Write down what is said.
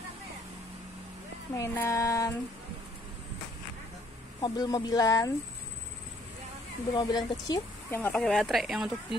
Mainan mobil-mobilan kecil yang nggak pakai baterai, yang untuk di